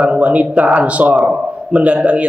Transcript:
Wanita Ansor mendatangi.